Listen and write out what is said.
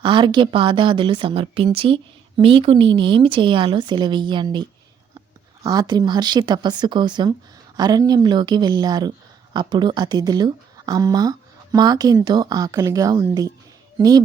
ఆర్ఘ్యపాదాదులు సమర్పించి మీకు నేనేమి చేయాలో సెలవియ్యండి. ఆత్రి మహర్షి తపస్సు కోసం అరణ్యంలోకి వెళ్ళారు. అప్పుడు అతిథులు, అమ్మా, మాకెంతో ఆకలిగా ఉంది. నీ